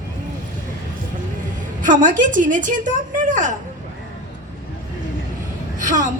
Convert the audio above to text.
আমাকে চিনেছেন তো আপনারা? হাম।